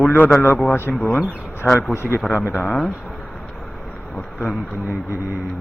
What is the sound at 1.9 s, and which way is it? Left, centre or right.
Speech, left.